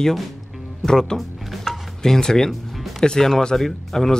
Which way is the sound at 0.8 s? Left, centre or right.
Centre.